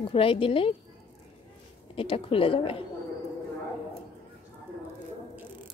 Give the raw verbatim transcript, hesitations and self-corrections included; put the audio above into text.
ঘুরাই দিলেই এটা খুলে যাবে।